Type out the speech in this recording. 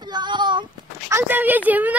No, a tam jedziemy.